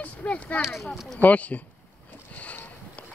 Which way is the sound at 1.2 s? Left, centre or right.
Left.